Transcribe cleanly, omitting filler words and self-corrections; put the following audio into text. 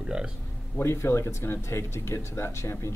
Guys. What do you feel like it's going to take to get to that championship?